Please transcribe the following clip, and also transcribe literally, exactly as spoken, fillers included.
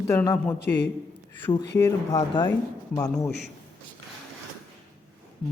তার নাম হচ্ছে সুখের বাধাই মানুষ।